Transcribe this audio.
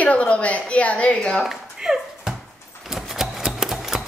It a little bit. Yeah, there you go.